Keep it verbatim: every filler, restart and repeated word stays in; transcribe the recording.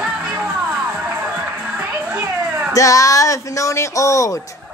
Love you all. Thank you. The afternoon old.